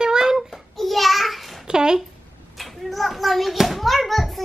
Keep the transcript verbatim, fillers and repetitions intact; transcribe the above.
One? Yeah. Okay. Let, let me get more books.